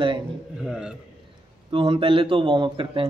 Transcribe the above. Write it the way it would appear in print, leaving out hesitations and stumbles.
लगाएंगे। हाँ। तो हम पहले तो वार्म अप करते हैं।